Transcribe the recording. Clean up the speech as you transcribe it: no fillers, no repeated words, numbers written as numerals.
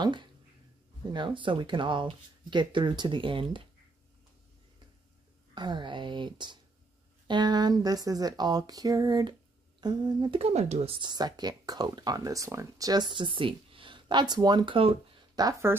You know, so we can all get through to the end. All right. And this is it all cured. I think I'm going to do a second coat on this one just to see. That's one coat. That first